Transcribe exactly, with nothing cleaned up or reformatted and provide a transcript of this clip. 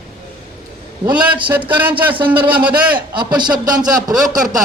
उलट शेतकऱ्यांच्या संदर्भामध्ये अपशब्दांचा प्रयोग करतात.